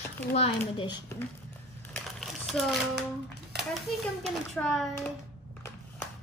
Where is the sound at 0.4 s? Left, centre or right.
Left.